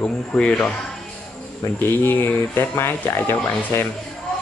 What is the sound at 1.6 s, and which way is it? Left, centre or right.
Speech, left.